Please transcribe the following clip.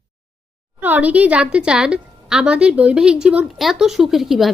অনেকেই জানতে চান আমাদের বৈবাহিক জীবন এত সুখের কিভাবে।